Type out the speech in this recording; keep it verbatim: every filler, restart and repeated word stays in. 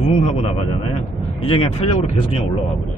웅 하고 나가잖아요. 이제 그냥 탄력으로 계속 그냥 올라와 버려요.